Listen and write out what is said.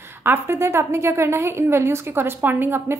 After that आपने क्या करना है, इन वैल्यूज के कॉरेस्पॉन्डिंग अपने।